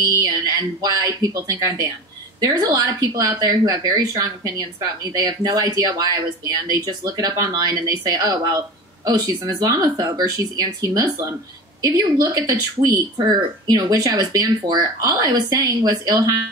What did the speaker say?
And why people think I'm banned. There's a lot of people out there who have very strong opinions about me. They have no idea why I was banned. They just look it up online and they say, oh, well, oh, she's an Islamophobe or she's anti-Muslim. If you look at the tweet for, which I was banned for, all I was saying was Ilhan